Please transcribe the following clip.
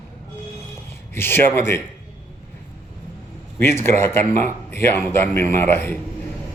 हिश्श्यामध्ये वीज ग्राहकांना हे अनुदान मिळणार आहे.